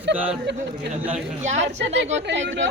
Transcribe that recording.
ಯಾರು ಚೆನ್ನಾಗಿ ಓದ್ತಾ ಇದ್ರು?